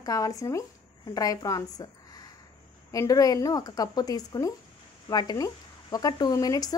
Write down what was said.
కావాల్సినవి dry prawns. ఎండు రొయ్యలను ఒక కప్పు తీసుకుని వాటిని ఒక 2 మినిట్స్.